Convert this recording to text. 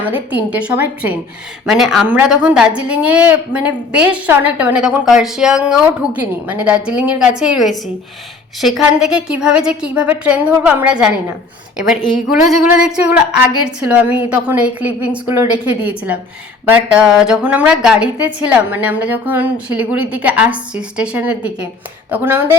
আমাদের 3টের সময় ট্রেন। মানে আমরা তখন দার্জিলিংয়ে মানে বেশ অনেকটা, মানে তখন কার্শিয়াংও ঢুকিনি, মানে দার্জিলিংয়ের কাছেই রয়েছি। সেখান থেকে কিভাবে ট্রেন ধরবো আমরা জানি না। এবার এইগুলো যেগুলো দেখছো এগুলো আগের ছিল, আমি তখন এই ক্লিপিংসগুলো রেখে দিয়েছিলাম। বাট যখন আমরা গাড়িতে ছিলাম, মানে আমরা যখন শিলিগুড়ির দিকে আসছি স্টেশনের দিকে, তখন আমাদের